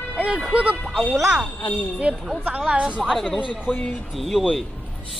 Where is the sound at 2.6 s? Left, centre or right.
Right.